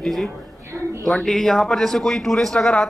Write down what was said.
जी। तो आंटी यहाँ पर जैसे कोई टूरिस्ट अगर आता